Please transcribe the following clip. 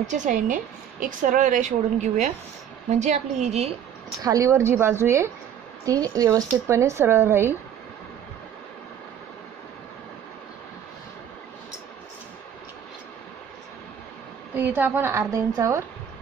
खालच्या साईडने एक सरळ रेष ओढून घेऊया, म्हणजे आपली ही जी खालीवर जी बाजू आहे ती व्यवस्थितपणे सरळ राहील. तर इथं आपण अर्धा इंचावर.